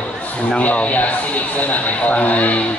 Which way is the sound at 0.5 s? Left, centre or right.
Left.